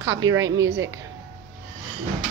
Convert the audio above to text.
Copyright music.